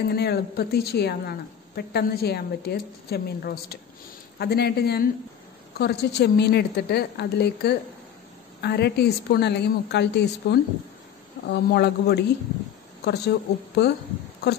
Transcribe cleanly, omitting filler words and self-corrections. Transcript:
എങ്ങനെ എളുപ്പത്തിൽ ചെയ്യാമെന്നാണ്, പെട്ടെന്ന് ചെയ്യാൻ പറ്റിയ ചെമ്മീൻ റോസ്റ്റ്. അതിനായിട്ട് ഞാൻ കുറച്ച് ചെമ്മീൻ എടുത്തിട്ട് അതിലേക്ക് അര ടീസ്പൂൺ അല്ലെങ്കിൽ മുക്കാൽ ടീസ്പൂൺ മുളക് പൊടി, കുറച്ച് ഉപ്പ്, കുറച്ച്.